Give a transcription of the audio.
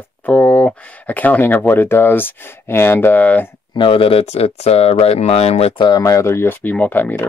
full accounting of what it does, and know that it's right in line with my other USB multimeter.